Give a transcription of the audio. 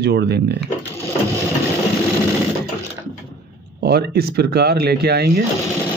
जोड़ देंगे और इस प्रकार लेके आएंगे।